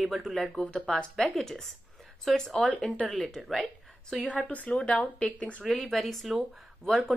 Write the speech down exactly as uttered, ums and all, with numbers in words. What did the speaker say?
Able to let go of the past baggages. So it's all interrelated, right? So you have to slow down, take things really very slow, work on.